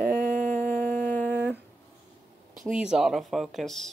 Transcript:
Please autofocus.